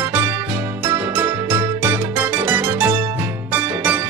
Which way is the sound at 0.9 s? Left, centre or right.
Right.